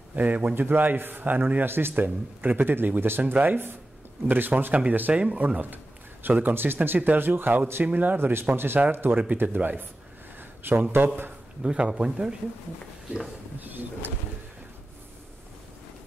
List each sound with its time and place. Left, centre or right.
0.1 s a man's voice: right
5.1 s speech: right
5.4 s a man's voice: right
7.8 s a man's voice: right
8.5 s a man's voice: right
10.6 s speech: right
11.6 s speech: right
13.6 s a man's voice: right